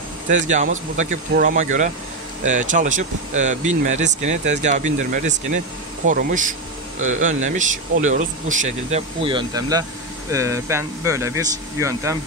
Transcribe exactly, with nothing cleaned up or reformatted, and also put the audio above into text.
Tezgahımız buradaki programa göre e, çalışıp e, binme riskini, tezgaha bindirme riskini korumuş, e, önlemiş oluyoruz. Bu şekilde, bu yöntemle e, ben böyle bir yöntem.